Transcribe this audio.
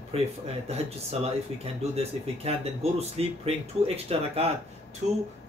Pray Tahajjud Salah if we can do this. If we can't, then go to sleep praying 2 extra rakat, 2